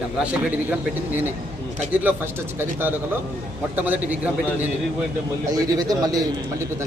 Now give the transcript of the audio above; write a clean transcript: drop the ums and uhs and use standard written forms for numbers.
రాజశేఖర రెడ్డి విగ్రహం పెట్టింది నేనే. కదిరిలో ఫస్ట్ వచ్చి కదిరి తాలూకాలో మొట్టమొదటి విగ్రహం పెట్టింది నేనే. అది ఇరిగిపోతే మళ్ళీ మళ్ళీ.